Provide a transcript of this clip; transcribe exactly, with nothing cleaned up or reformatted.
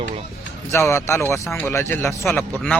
जावळा, तालुका सांगोला, जिल्हा सोलापूर. नाव?